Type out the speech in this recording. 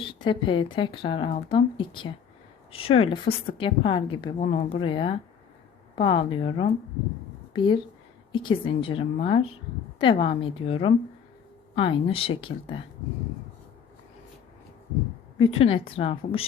Tepeye tekrar aldım. 2. Şöyle fıstık yapar gibi bunu buraya bağlıyorum. 1 2 zincirim var. Devam ediyorum. Aynı şekilde. Bütün etrafı bu